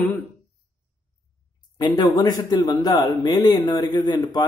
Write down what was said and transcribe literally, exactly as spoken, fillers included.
என்ற உபனிஷத்தில் வந்தால் மேலே என்ன வருகிறது என்று.